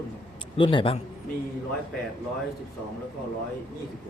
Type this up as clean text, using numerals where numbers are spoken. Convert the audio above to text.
รุ่นไหนบ้าง มี108 112แล้วก็126